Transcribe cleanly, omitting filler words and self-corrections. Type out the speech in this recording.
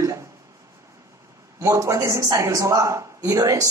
Morotfuainde zin saikel sola, inore.